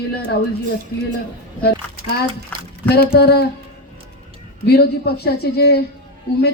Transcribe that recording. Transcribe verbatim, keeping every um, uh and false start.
राहुलजी असतील, तर आज खरं तर विरोधी पक्षाचे जे उमेदवार.